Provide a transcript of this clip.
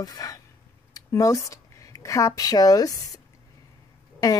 Most cop shows.